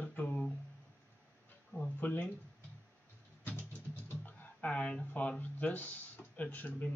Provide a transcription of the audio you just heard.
To full name, and for this it should be.